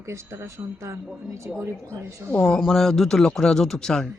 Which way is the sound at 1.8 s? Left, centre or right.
Left.